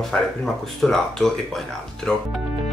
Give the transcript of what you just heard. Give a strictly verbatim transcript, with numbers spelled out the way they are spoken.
A fare prima questo lato e poi l'altro.